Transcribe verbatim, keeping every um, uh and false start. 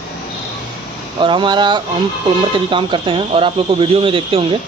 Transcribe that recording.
और हमारा हम प्लम्बर के भी काम करते हैं और आप लोग को वीडियो में देखते होंगे।